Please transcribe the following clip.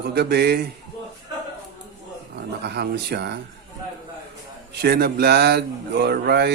Kagabi, nakahang siya. Shena Vlog, alright.